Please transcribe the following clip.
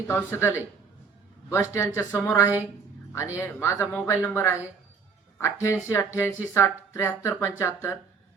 औषधालय बस स्टँडच्या समोर आहे आणि माझा मोबाईल नंबर आहे 8888607375.